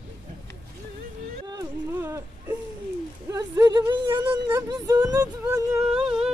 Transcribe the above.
Resulümün yanında bizi unutma.